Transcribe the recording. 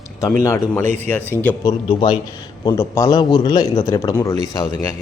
Tamil Nadu, Malaysia, Singapore, Dubai போன்ற பல ஊர்களில் இந்த திரைப்படமும் ரிலீஸ் ஆகுதுங்க.